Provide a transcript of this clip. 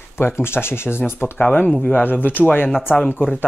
Po jakimś czasie się z nią spotkałem, mówiła, że wyczuła je na całym korytarzu.